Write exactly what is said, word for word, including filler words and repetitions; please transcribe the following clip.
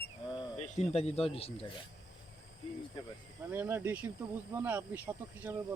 তিন পাখি দশ ডিসিম জায়গা। বুঝতে পারছি। মানে না ডিসিম তো বুঝবো না, আপনি শতক হিসাবে।